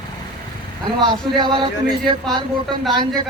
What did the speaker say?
आणि वासुदेवाला तुम्ही जे पाच बोटन दान जे.